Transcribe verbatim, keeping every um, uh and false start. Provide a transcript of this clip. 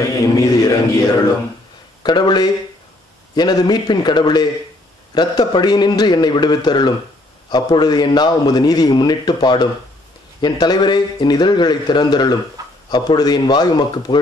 என் மீது இறங்கி அருளும். கடவுளே, எனது மீட்பின் கடவுளே, இரத்த பழியினின்று என்னை விடுவித்தருளும். அப்பொழுது என் நா உமது நீதியை முன்னிட்டு பாடும். என் தலைவரே, என் இதழ்களை திறந்தருளும். அப்பொழுது என் வாய் உமக்கு புகழ்.